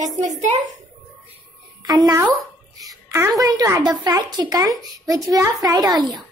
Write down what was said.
Let's mix them. And now I am going to add the fried chicken which we have fried earlier.